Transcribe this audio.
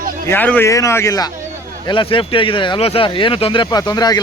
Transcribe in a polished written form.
ಯಾರಿಗೂ ಏನೂ ಆಗಿಲ್ಲ, ಎಲ್ಲ ಸೇಫ್ಟಿ ಆಗಿದೆ ಅಲ್ವಾ ಸರ್? ಏನು ತೊಂದರೆ ಆಗಿಲ್ಲ.